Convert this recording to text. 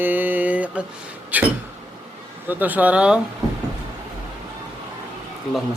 তো সরাও। আল্লাহুম্মা।